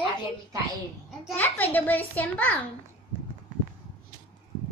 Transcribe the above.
Arya Mikael. Kenapa dia boleh sembang?